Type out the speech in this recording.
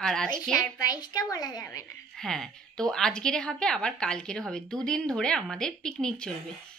আর আজকে সারপ্রাইজটা বলা যাবে না। হ্যাঁ, তো আজকের হবে আবার কালকেরও হবে, দুদিন ধরে আমাদের পিকনিক চলবে।